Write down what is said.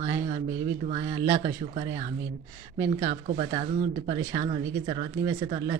और मेरी भी दुआएं, अल्लाह का शुक्र है, आमीन। मैं इनका आपको बता दूँ, परेशान होने की ज़रूरत नहीं, वैसे तो अल्लाह।